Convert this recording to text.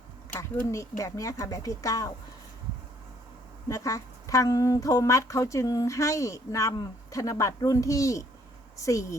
ค่ะ รุ่นนี้แบบนี้ค่ะแบบที่ 9 นะคะ ทางโทมัสเขาจึงให้นำธนบัตรรุ่นที่